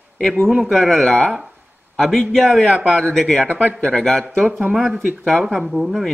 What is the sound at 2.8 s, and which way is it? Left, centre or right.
Speech, right.